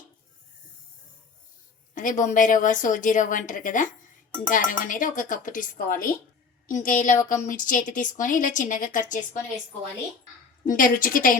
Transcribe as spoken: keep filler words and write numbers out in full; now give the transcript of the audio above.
అదే బొంబాయి రవ్వ, సోజీ రవ్వ అంటారు కదా, ఇంకా ఆ రవ్వ అనేది ఒక కప్పు తీసుకోవాలి. ఇంకా ఇలా ఒక మిర్చి అయితే తీసుకొని ఇలా చిన్నగా కట్ చేసుకొని వేసుకోవాలి. ఇంకా రుచికి తగిన.